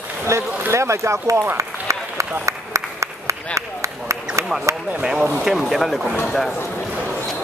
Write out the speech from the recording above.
你係咪叫阿光啊？咩啊？佢問我咩名，我唔驚唔記得你個名啫。